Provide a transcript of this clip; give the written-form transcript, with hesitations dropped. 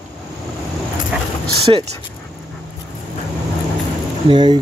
Sit. There you